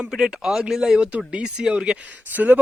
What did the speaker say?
Compete ಆಗಲಿಲ್ಲ ಇವತ್ತು DC ಅವರಿಗೆ ಸುಲಭ.